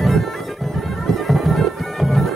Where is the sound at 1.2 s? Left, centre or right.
Centre.